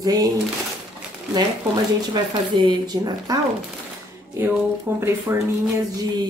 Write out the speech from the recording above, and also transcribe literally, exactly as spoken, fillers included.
Presentes, né? Como a gente vai fazer de Natal, eu comprei forminhas de